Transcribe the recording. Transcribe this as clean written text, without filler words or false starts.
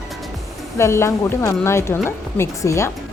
ഇതെല്ലാം കൂടി നന്നായിട്ടൊന്ന് മിക്സ് ചെയ്യാം.